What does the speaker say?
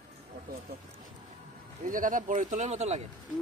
Auto, auto. এই জায়গাটা বড়ইতলের মতো লাগে।